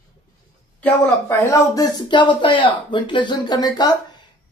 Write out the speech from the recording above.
क्या बोला? पहला उद्देश्य क्या बताया वेंटिलेशन करने का?